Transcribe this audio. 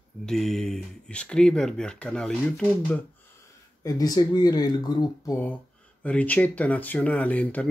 Di iscrivervi al canale YouTube e di seguire il gruppo Ricette Nazionali e Internazionali.